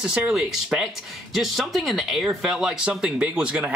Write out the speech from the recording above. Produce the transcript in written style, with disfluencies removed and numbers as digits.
Necessarily expect. Just something in the air felt like something big was going to